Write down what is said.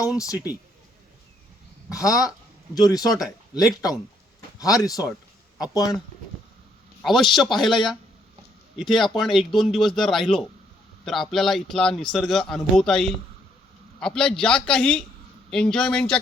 Town city हा जो resort आहे, लेक टाऊन हा रिसॉर्ट आपण अवश्य पाहायला या. इथे आपण एक दोन दिवस जर राहिलो तर आपल्याला इथला निसर्ग अनुभवता येईल. आपल्या ज्या काही एन्जॉयमेंटच्या.